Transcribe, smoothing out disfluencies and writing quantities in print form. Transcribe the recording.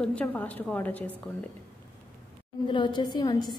కొంచెం ఫాస్ట్గా ఆర్డర్ చేసుకోండి. ఇందులో వచ్చేసి మంచి.